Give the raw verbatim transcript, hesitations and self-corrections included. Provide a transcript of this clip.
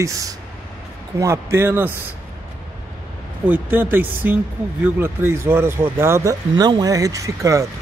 Com apenas oitenta e cinco vírgula três horas rodada, não é retificado.